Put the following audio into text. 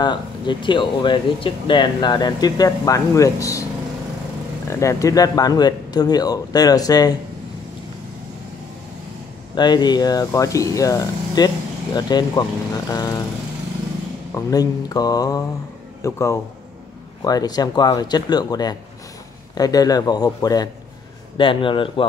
Giới thiệu về cái chiếc đèn là đèn tuýp led bán nguyệt. Đèn tuýp led bán nguyệt thương hiệu TRC. Đây thì có chị Tuyết ở trên Quảng Ninh có yêu cầu quay để xem qua về chất lượng của đèn. Đây là vỏ hộp của đèn. Đèn là vỏ.